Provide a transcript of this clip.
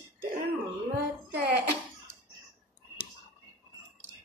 Tek memang lah tek.